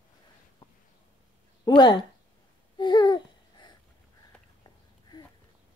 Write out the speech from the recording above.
What?